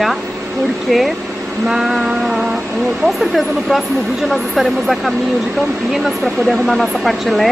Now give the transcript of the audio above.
Porque com certeza no próximo vídeo nós estaremos a caminho de Campinas para poder arrumar nossa parte elétrica.